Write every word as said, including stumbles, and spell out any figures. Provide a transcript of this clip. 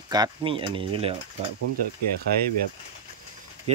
กัดมีอันนี้อยู่แล้วก็ผมจะแก้ไขแบบ